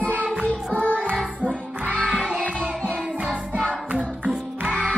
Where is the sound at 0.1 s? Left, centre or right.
Right.